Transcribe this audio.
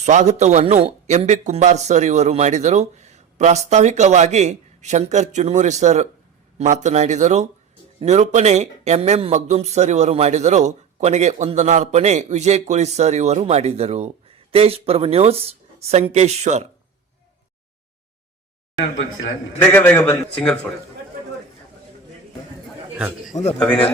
ಸ್ವಾಗತವನ್ನು MB Kumbar sir ಇವರು ಮಾಡಿದರು. ಪ್ರಾಸ್ತಾವಿಕವಾಗಿ ಶಂಕರ್ ಚುನ್ಮುರಿ ಸರ್ ಮಾತನಾಡಿದರು. ನಿರೂಪಣೆ MM ಮಗ್ದುಮ್ ಸರ್ ಇವರು ಮಾಡಿದರು. ಕೊನೆಗೆ ವಂದನಾರ್ಪಣೆ ವಿಜಯ್ ಕೋಳಿ ಸರ್ ಇವರು ಮಾಡಿದರು. ತೇಜ್ ಪ್ರಭು ನ್ಯೂಸ್, ಸಂಕೇಶ್ವರ್. ಬೇಗ ಬೇಗ ಬಂದು ಸಿಂಗಲ್ ಫೋಟೋ. ಅಭಿನಂದನೆ.